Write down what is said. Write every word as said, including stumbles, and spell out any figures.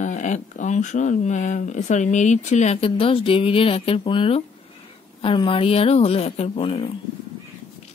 এক অংশ, সরি, মেরির ছিল একের দশ, ডেভিডের একের পনেরো, আর মারিয়ারও হলো একের পনেরো।